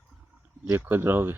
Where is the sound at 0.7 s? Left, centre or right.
Right.